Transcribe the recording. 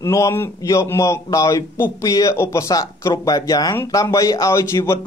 នាំយកមកដោយពុះពារឧបសគ្គគ្រប់បែបយ៉ាង ដើម្បីឲ្យជីវិត។